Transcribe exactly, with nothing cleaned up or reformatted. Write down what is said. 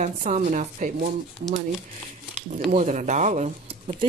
Some and I've paid more money, more than a dollar. But